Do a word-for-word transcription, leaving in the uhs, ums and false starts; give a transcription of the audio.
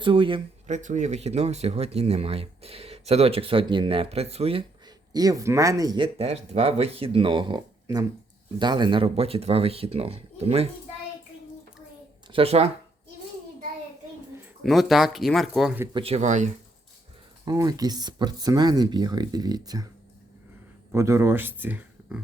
Працює, працює, вихідного сьогодні немає. Садочок сьогодні не працює. І в мене є теж два вихідного. Нам дали на роботі два вихідного. То ми. Мені дає канікули. Що що? І мені дає канікули. Ну так, і Марко відпочиває. О, якісь спортсмени бігають, дивіться. По дорожці.